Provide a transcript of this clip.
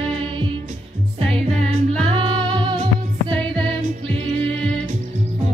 Say them loud, say them clear.